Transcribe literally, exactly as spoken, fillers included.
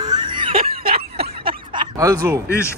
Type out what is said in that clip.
Also, ich